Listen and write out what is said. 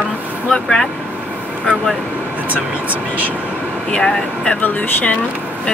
What brand? Or what? It's a Mitsubishi. Yeah, Evolution.